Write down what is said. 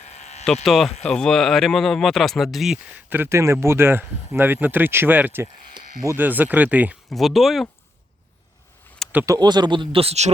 Тобто аероматрас на дві третини буде, навіть на три чверті буде закритий водою. Тобто озеро буде досить широке.